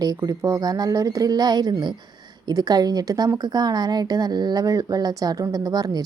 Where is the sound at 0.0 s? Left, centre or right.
Right.